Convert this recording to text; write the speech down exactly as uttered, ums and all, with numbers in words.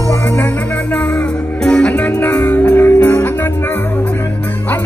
Na na na na na na na na.